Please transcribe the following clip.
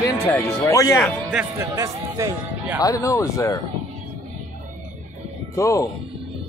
VIN tag is right there. Oh yeah, that's the thing. Yeah. I didn't know it was there. Cool.